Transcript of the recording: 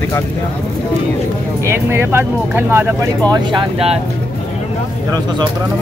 दिखा देते हैं आपको। एक मेरे पास मोखल मादा पड़ी, बहुत शानदार। जरा उसका शौक कराना।